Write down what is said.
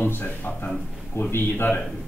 Sätt att den går vidare.